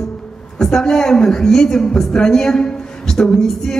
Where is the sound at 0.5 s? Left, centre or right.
Centre.